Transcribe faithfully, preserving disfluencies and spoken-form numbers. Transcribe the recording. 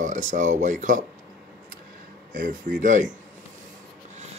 That's how I wake up every day.